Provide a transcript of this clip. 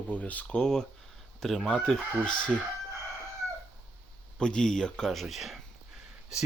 Обов'язково тримати в курсі подій, як кажуть.